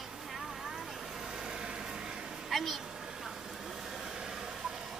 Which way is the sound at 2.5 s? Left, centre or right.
Centre.